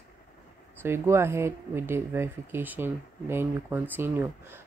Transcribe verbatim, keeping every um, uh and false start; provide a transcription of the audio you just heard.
So you go ahead with the verification, then you continue.